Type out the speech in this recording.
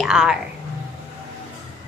R.